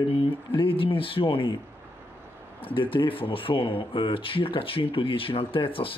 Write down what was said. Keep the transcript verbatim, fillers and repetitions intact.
Le dimensioni del telefono sono eh, circa centodieci in altezza,